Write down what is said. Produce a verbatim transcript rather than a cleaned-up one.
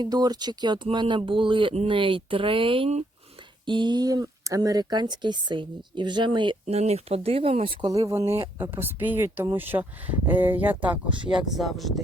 Помідорчики, от в мене були Нейтрейн і американський синій. І вже ми на них подивимось, коли вони поспіють, тому що е, я також, як завжди.